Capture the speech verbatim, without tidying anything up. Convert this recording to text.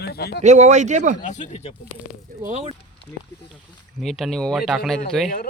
ए ओवा इथे बघ. मीठ आणि ओवा टाकण्यात येतोय.